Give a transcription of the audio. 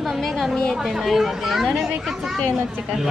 目が見えてないので、なるべく机の近く。